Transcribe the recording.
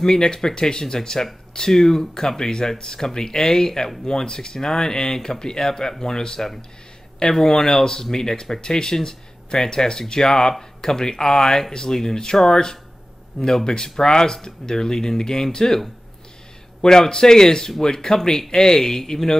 Meeting expectations except two companies. That's Company A at 169 and Company F at 107. Everyone else is meeting expectations. Fantastic job. Company I is leading the charge. No big surprise. They're leading the game too. What I would say is with Company A, even though